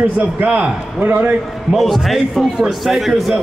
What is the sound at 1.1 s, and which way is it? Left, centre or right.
Speech, right.